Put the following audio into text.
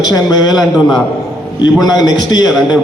1,80,000 అంటున్నా. ఇప్పుడు నాకు నెక్స్ట్ ఇయర్ అంటే.